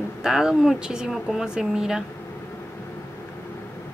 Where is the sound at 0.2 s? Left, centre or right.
Centre.